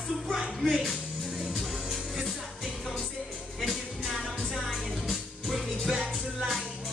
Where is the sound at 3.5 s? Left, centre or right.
Centre.